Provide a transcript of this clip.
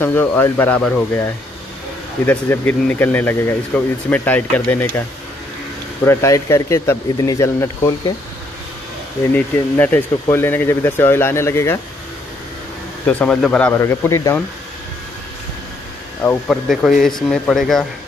समझो ऑयल बराबर हो गया है। इधर से जब गिर निकलने लगेगा, इसको इसमें टाइट कर देने का, पूरा टाइट करके तब इधर नीचे वाला नट खोल के, ये नीचे नट है इसको खोल लेने के, जब इधर से ऑयल आने लगेगा तो समझ लो बराबर हो गया। Put it down. और ऊपर देखो ये इसमें पड़ेगा।